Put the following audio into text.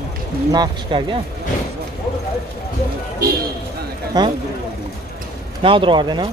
Нархш карга? Ҳа? Нав даровардена?